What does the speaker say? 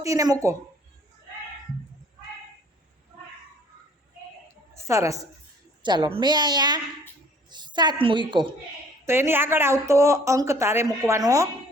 ને મૂકો. સરસ. ચાલો, મેં અહીંયા 7 મૂક્યો, તો એની આગળ આવતો અંક તારે મૂકવાનો.